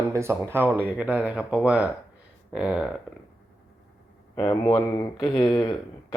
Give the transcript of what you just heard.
เป็น 2 เท่าเลยก็ได้นะครับ เพราะว่า มวลก็คือ